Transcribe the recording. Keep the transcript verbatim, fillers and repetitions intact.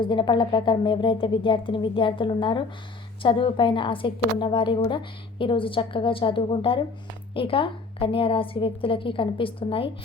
దినఫలాల ప్రకారం ఎవరైతే విద్యార్థిని విద్యార్థులు ఉన్నారో, చదువు పైన ఆసక్తి ఉన్నవారు కూడా ఈరోజు చక్కగా చదువుకుంటారు. ఇక కన్యా రాశి వ్యక్తులకి కనిపిస్తున్నాయి.